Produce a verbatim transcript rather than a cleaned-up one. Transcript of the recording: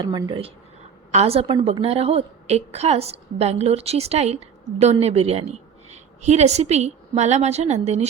मंडळी, आज आपण बघणार आहोत एक खास बँगलोरची स्टाईल डोन्ने बिर्याणी. ही रेसिपी मला माझ्या नंदेनी.